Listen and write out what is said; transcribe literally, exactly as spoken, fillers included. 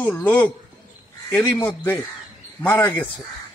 লোক এরই মধ্যে মারা গেছে।